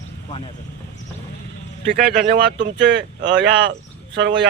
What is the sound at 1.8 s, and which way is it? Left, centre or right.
Speech, right.